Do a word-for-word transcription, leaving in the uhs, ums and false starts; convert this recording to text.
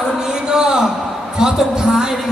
วันนี้ก็ ขอส่งท้ายนะ